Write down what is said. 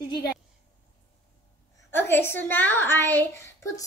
Did you guys? Okay, so now I put